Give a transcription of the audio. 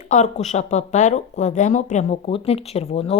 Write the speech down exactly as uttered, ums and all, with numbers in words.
Аркуша паперу кладемо прямокутник червоного.